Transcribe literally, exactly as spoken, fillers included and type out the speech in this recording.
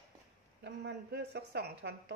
น้ำมันพืชสักสองช้อนโต๊ะ